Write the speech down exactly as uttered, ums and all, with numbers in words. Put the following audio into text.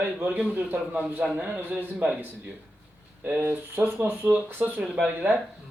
Bölge Müdürü tarafından düzenlenen özel izin belgesi diyor. Ee, söz konusu kısa süreli belgeler.